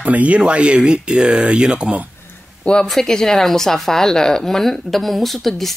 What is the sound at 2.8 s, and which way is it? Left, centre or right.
Speech, centre.